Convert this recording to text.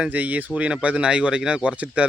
செய்ய சூரியனை பார்த்து நாய் குறைக்கணும், குறைச்சிட்டு தான்.